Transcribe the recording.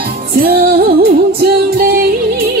就像你。